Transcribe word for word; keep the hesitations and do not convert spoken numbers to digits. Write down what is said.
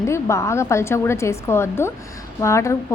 బాగా పల్చగా కూడా చేసుకోవద్దు. వాటర్.